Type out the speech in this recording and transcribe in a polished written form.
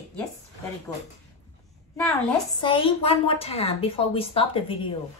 Yes, very good. Now let's say one more time before we stop the video.